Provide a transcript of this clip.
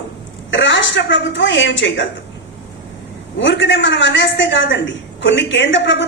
రాష్ట్ర ప్రభుత్వం ఏం చేయగలదు? ఊరికనే మనం అనేస్తే కాదండి, కొన్ని కేంద్ర ప్రభుత్వం.